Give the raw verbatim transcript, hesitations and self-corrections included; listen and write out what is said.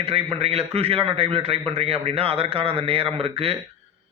Try பண்ணுறீங்க, இல்லை க்ரூஷியலான டைமில் ட்ரை பண்ணுறீங்க அப்படின்னா அதற்கான அந்த நேரம் இருக்குது.